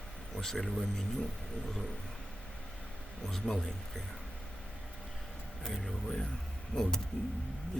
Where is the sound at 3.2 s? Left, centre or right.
Centre.